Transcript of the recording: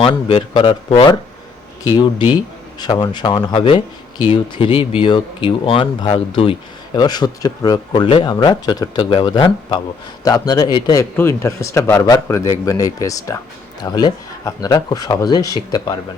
1 বের করার পর QD সমান সমান হবে Q3 বিয়োগ Q1 ভাগ 2। এবার সূত্রে প্রয়োগ করলে আমরা চতুর্থক ব্যবধান পাবো। তো আপনারা এটা একটু ইন্টারফেসটা বারবার করে দেখবেন এই পেজটা, তাহলে আপনারা খুব সহজেই শিখতে পারবেন।